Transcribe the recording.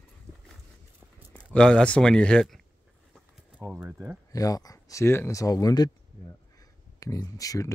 Well, that's the one you hit. Oh, right there? Yeah. See it? And it's all wounded? Yeah. Can you shoot?